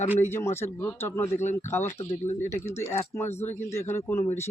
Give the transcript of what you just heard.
কারণ এই যে মাছের গ্রোথটা আপনারা দেখলেন, কালারটা দেখলেন, এটা কিন্তু এক মাস ধরে কিন্তু এখানে কোনো মেডিসিন।